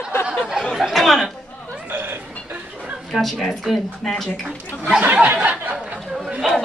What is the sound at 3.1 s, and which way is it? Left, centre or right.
Speech, centre.